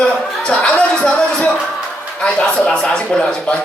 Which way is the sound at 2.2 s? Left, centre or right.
Centre.